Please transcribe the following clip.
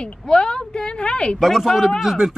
Well, then, hey. Like, what if I would have just been